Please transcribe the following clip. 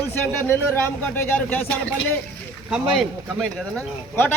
Centre Nellore Ramakotaiah గారు Kesanupalli combine కదన్నా. కోట.